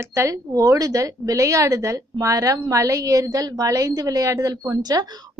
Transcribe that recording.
நடத்தல், ஓடுதல், விளையாடுதல், மரம், மலை ஏறுதல், வளைந்து விளையாடுதல் போன்ற.